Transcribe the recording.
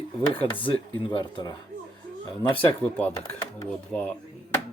Выход з інвертора. На всяк випадок. От два.